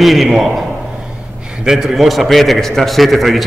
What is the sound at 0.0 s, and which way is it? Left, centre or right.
A man's voice, centre.